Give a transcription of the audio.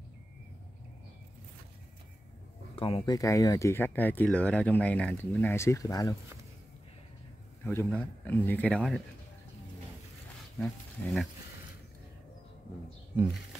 Còn một cái cây chị khách chị lựa đâu trong đây nè, bữa nay ship cho bà luôn. Đâu trong đó, như cây đó. Đó, này nè. Ừ.